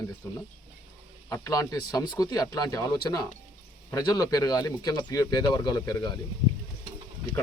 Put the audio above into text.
అందిస్తున్నా. అట్లాంటి సంస్కృతి, అట్లాంటి ఆలోచన ప్రజల్లో పెరగాలి, ముఖ్యంగా పేద వర్గాల్లో పెరగాలి. ఇక్కడ.